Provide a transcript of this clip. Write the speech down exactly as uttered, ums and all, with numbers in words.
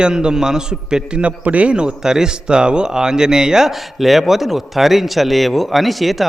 యందు మనసు పెట్టినప్పుడే నువ్వు తరిస్తావు ఆంజనేయ, లేకపోతే నువ్వు తరించలేవు అని సీత.